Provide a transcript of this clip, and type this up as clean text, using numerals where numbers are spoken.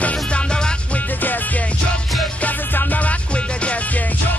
It's time to rock with the Jazz Gang. 'Cause it's time to rock with the Jazz Gang.